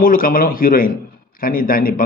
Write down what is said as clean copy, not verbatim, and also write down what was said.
మామూలు కమలం హీరోయిన్. కానీ దాన్ని.